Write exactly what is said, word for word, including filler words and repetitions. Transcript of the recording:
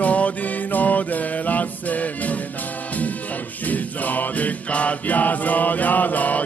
Dino della semena.